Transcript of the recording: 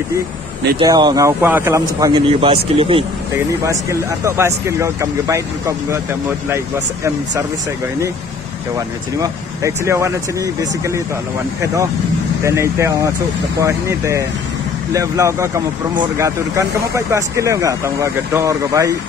Neitæ nga kwah klam chaphang kani ka bicycle phi. Tæ kani bicycle, atoh bicycle ko kam ka bike rukom ko, tæ mut like wa em service ko ini. Tæ wan nga chini mo. Tæ actually wan chini basically toh la wan phet o. Tæ neitæ ong chu tæ poi heini tæ leh vlog o kam promote ka tu dukan, kam pait bicycle nga tangwa ka dor ka bai.